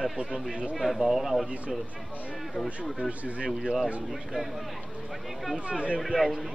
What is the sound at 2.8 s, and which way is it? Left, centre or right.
Speech, right.